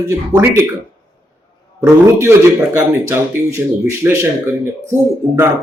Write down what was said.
જે પોલિટિકલ પ્રવૃત્તિઓ જે પ્રકારની ચાલતી હોય છે એનું વિશ્લેષણ કરીને ખૂબ ઊંડાણ.